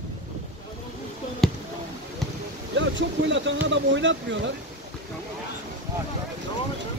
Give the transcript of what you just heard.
Ya çok gol atan adam oynatmıyorlar.